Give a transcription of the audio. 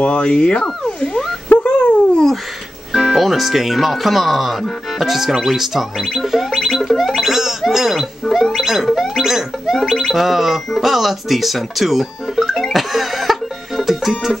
Yeah. Woohoo! Bonus game. Oh, come on. That's just gonna waste time. Well, that's decent, too.